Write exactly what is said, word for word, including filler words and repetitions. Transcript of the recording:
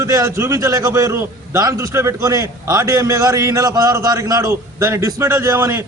అది చూపించలేకపోయారు. దాన్ని దృష్టిలో పెట్టుకుని ఆర్డీఎంఏ గారు ఈ నెల పదహారో తారీఖు నాడు దాన్ని డిస్మెంటల్ చేయమని.